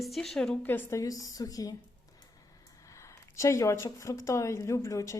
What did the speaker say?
Частіше руки стають сухі. Чайочок фруктовий, люблю чай.